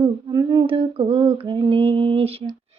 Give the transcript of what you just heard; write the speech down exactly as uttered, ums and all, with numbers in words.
అందుకో గణేశ.